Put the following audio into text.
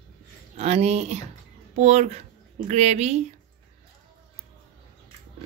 अनि pork gravy.